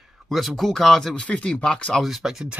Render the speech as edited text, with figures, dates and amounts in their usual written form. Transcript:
We got some cool cards. It was 15 packs. I was expecting